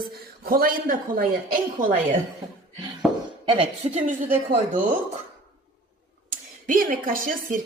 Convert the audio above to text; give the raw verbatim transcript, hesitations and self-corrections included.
Kolayın da kolayı, en kolayı. Evet, sütümüzü de koyduk. Bir yemek kaşığı sirke.